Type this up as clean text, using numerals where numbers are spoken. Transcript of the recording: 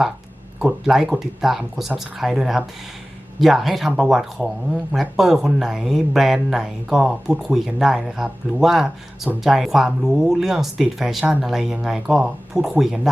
ากกดไลค์กดติดตามกด Subscribe ด้วยนะครับ อยากให้ทำประวัติของแรปเปอร์คนไหนแบรนด์ไหนก็พูดคุยกันได้นะครับ หรือว่าสนใจความรู้เรื่อง street fashion อะไรยังไงก็พูดคุยกันได้